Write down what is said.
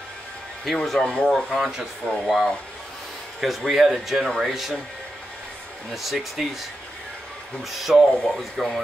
He was our moral conscience for a while, because we had a generation in the 60s who saw what was going